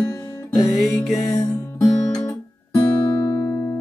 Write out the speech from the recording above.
Again.